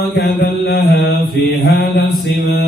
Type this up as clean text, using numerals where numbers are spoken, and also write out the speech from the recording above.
لها في هذا السماء.